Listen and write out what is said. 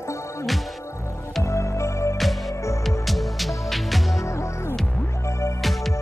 (no speech)